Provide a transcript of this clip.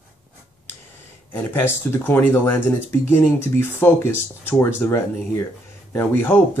And it passes through the cornea, the lens, and it's beginning to be focused towards the retina here. Now we hope